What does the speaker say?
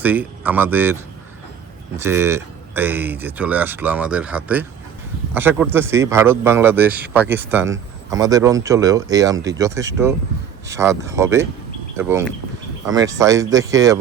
আমাদের যে এই যে চলে আসলো আমাদের হাতে। আশা করতেছি ভারত, বাংলাদেশ, পাকিস্তান আমাদের অঞ্চলেও এই আমটি যথেষ্ট স্বাদ হবে এবং আমের সাইজ দেখে।